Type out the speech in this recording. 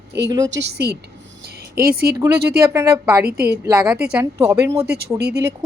এইগুলো হচ্ছে সিড। এই সিডগুলো যদি আপনারা বাড়িতে লাগাতে চান, টবের মধ্যে ছড়িয়ে দিলে খুব।